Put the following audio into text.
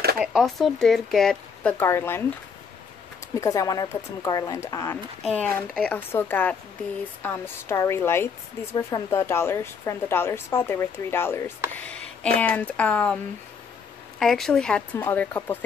I also did get the garland because I wanted to put some garland on, and I also got these starry lights. These were from the dollar spot. They were $3, and I actually had some other couple